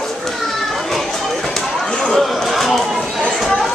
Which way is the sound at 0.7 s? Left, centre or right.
Centre.